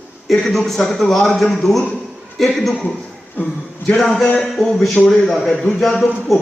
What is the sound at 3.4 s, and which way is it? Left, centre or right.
Speech, left.